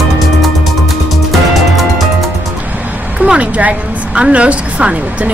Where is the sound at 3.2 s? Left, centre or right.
Right.